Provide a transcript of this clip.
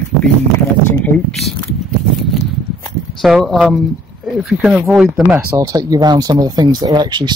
Beam connecting hoops. So if you can avoid the mess, I'll take you around some of the things that are actually